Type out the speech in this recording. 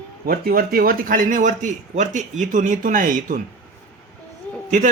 वरती वरती वरती, खाली नाही, वरती वरती, इथून इथून आहे, इथून तिथे.